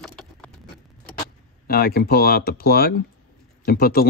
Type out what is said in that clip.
Now I can pull out the plug and put the